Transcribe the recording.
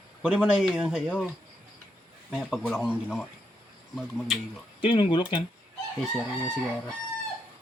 Kunin mo na yun sa iyo. Maya pag wala akong ginawa. Magligo. Kaninong gulok yan? Kay sir, yung sigara.